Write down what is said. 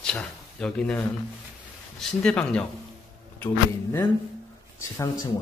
자, 여기는 신대방역 쪽에 있는 지상층.